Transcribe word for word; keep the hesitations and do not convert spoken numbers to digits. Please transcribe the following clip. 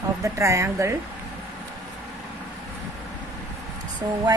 Of the triangle. So